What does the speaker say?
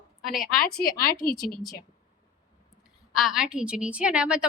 અને આ છે 8 ઇંચની છે, આ 8 ઇંચની છે. અને આમાં